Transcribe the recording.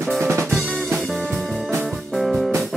(no speech)